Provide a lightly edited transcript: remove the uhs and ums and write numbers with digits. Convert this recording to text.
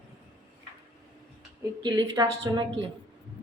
এই কি লিফট আসছো নাকি?